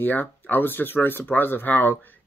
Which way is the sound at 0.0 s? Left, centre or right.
Left.